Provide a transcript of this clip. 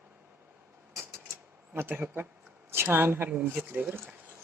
आता हो का छान हलवून घेतले बरं का.